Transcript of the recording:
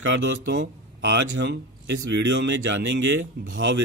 नमस्कार दोस्तों, आज हम इस वीडियो में जानेंगे भाव।